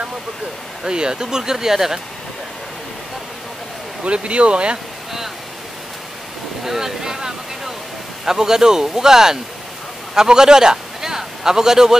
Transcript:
Nama burger. Oh iya, itu burger dia ada kan? Boleh video bang ya? Avocado, bukan. Avocado ada? Ada. Avocado boleh.